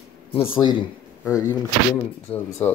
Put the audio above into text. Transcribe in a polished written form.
Misleading, or even condemning themselves.